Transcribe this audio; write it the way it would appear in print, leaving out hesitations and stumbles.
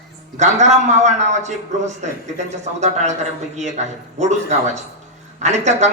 गंगाराम मावळ नावाचे एक गृहस्थ आहेत, ते त्यांच्या 14 टाळकऱ्यांपैकी एक आहेत, वडूज गावाचे. आणि त्या